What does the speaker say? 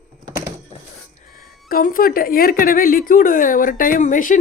Comfort ஏற்கனவே liquid ஒரு time machine.